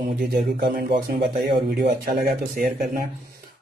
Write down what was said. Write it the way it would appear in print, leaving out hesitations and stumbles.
मुझे ज़रूर comment box में बताइए, और वीडियो अच्छा लगा तो शेयर करना।